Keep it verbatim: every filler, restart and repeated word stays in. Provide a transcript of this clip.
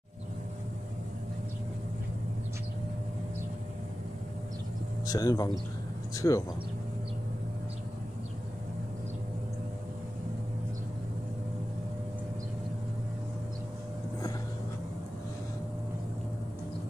前方、侧方。